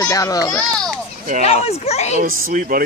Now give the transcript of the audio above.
Down a little bit. Yeah. That was great. That was sweet, buddy.